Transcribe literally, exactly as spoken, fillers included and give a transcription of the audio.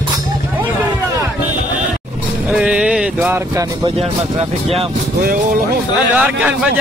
એ દ્વારકાની બજારમાં traffic jam. દ્વારકાની બજાર.